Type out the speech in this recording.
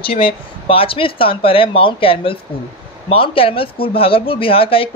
सूची में पाँचवें स्थान पर है Mount Carmel School. Mount Carmel School Bhagalpur Bihar का एक।